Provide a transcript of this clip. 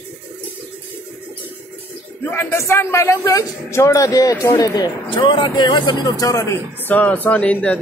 You understand my language? Chora de, chora de. Chora de. What's the meaning of Chora de? So, sun in the.